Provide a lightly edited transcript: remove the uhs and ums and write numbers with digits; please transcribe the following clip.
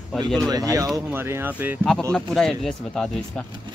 और ये मेरे भाई, आओ हमारे यहाँ पे। आप अपना पूरा एड्रेस बता दो इसका।